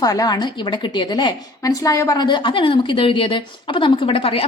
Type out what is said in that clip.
ഫലമാണ് ഇവിടെ കിട്ടിയത് അല്ലേ? മനസ്സിലായോ പറഞ്ഞത്? അതാണ് നമുക്ക് ഇത് എഴുതിയത്. അപ്പൊ നമുക്ക് ഇവിടെ പറയാം.